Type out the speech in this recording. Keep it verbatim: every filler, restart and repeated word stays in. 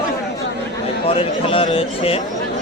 পরের খেলা রয়েছে।